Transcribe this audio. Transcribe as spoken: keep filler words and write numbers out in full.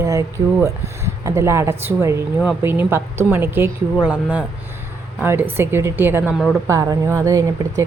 Q അതെല്ലാം അടച്ചു കഴിഞ്ഞു. അപ്പോൾ ഇനിയും പത്ത് മണിക്കേ ക്യൂ ഉള്ളെന്ന് അവർ സെക്യൂരിറ്റിയൊക്കെ നമ്മളോട് പറഞ്ഞു. അത് കഴിഞ്ഞപ്പോഴത്തേക്ക്.